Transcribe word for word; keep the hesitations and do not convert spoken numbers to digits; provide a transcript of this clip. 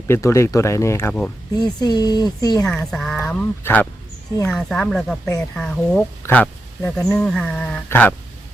เป็นตัวเลขตัวไหนแน่ครับผม ปีสี่สี่ห้าสาม ครับ สี่ห้าสามแล้วก็แปดห้าหก ครับ แล้วก็หนึ่งห้า ครับ